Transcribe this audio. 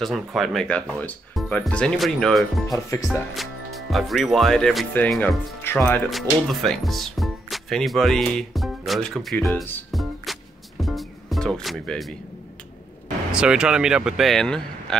Doesn't quite make that noise, but does anybody know how to fix that? I've rewired everything, I've tried all the things. If anybody knows computers, talk to me, baby. So we're trying to meet up with Ben.